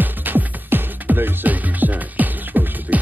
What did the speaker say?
They say descent is supposed to be.